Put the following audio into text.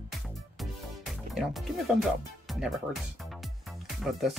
You know, give me a thumbs up. Never hurts. But this